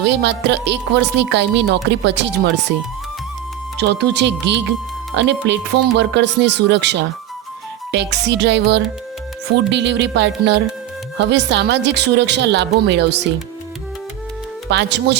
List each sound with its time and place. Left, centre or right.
0.0 s speech: right
3.8 s speech: right
14.7 s speech: right